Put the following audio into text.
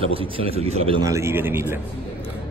Posizione sull'isola pedonale di Via dei Mille.